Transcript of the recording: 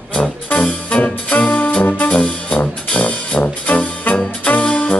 (no speech)